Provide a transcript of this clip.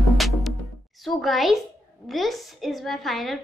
So guys, this is my final